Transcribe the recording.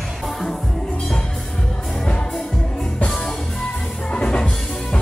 (no speech)